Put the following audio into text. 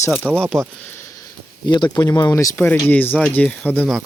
Десята лапа. Я так розумію, вони спереді і ззаді одинакові.